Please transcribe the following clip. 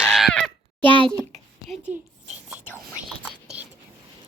Gel bak. Hadi. Sessiz olmaya gittik.